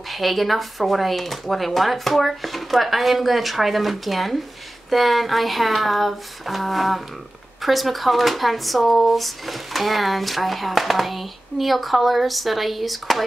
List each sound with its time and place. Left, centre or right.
0.1 s speech: centre